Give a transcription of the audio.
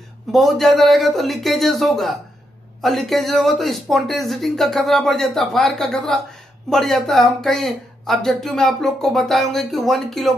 बहुत ज्यादा रहेगा तो लीकेजेस होगा, और लीकेजेस होगा तो स्पॉन्टेनियस हीटिंग का खतरा बढ़ जाता है, फायर का खतरा बढ़ जाता है। हम कहीं ऑब्जेक्टिव में आप लोग को बताए होंगे कि 1 किलो।